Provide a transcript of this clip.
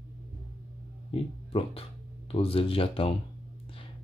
E pronto, todos eles já estão.